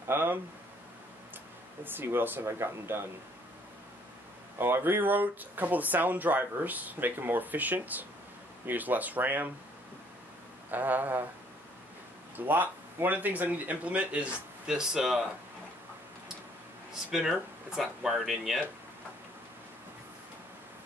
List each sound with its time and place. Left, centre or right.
0.1 s speech: right
1.9 s speech: right
2.4 s speech: right
4.6 s speech: right
10.7 s speech: right
12.4 s speech: right
14.7 s speech: centre
17.1 s speech: centre